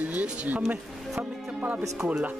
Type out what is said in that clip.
Fammi acchiappare la pescolla.